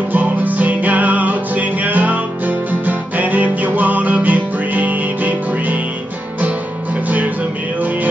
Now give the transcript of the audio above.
Wanna sing out, sing out. And if you wanna be free, be free. 'Cause there's a million.